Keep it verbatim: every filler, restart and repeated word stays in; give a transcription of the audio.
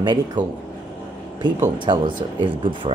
Medical people tell us is good for.